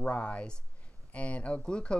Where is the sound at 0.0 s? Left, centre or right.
Centre.